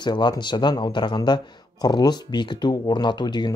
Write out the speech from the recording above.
Латыншадан аударғанда құрылыс, бекіту, орнату деген.